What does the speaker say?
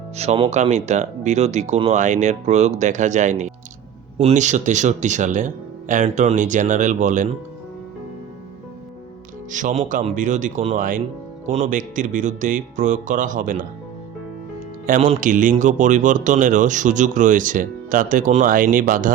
সমকামিতা বিরোধী কোনো আইনের প্রয়োগ দেখা যায়নি। 1963 সালে অ্যাটর্নি জেনারেল বলেন, সমকাম বিরোধী কোনো আইন কোনো ব্যক্তির বিরুদ্ধেই প্রয়োগ করা হবে না। এমনকি লিঙ্গ পরিবর্তনেরও সুযোগ রয়েছে, তাতে কোনো আইনি বাধা।